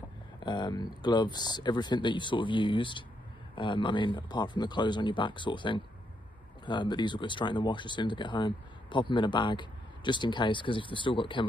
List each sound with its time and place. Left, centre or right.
0.4 s speech: centre